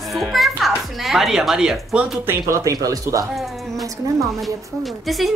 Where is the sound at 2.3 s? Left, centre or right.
Right.